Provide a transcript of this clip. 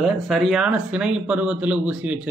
சரியான சினை பருவத்தில் ஊசி வச்சு.